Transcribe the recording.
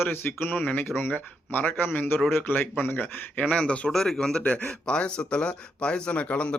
சிக்கணும்னு நினைக்கிறவங்க மறக்காம இந்த வீடியோக்கு லைக் பண்ணுங்க. ஏன்னா இந்த சுடரிக்கு வந்துட்டு பாயசத்தில் பாயசனை கலந்து.